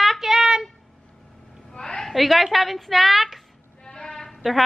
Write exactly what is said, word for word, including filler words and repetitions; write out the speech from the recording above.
Back in. What? Are you guys having snacks? Yeah. They're having